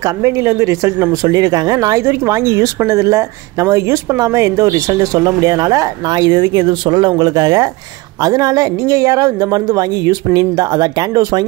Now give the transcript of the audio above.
கம்பெனிலேருந்து ரிசல்ட் நம்ம சொல்லியிருக்காங்க. நான் இது வரைக்கும் வாங்கி யூஸ் பண்ணதில்லை. நம்ம யூஸ் பண்ணாமல் எந்த ஒரு ரிசல்ட்டும் சொல்ல முடியாதனால நான் இது வரைக்கும் எதுவும் சொல்லலை உங்களுக்காக. அதனால் நீங்கள் யாராவது இந்த மருந்து வாங்கி யூஸ் பண்ணியிருந்தா, அதாவது டேண்டோஸ் வாங்கி